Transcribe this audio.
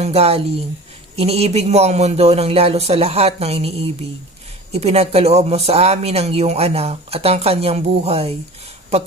Nanggaling. Iniibig mo ang mundo ng lalo sa lahat ng iniibig. Ipinagkaloob mo sa amin ang iyong anak at ang kanyang buhay.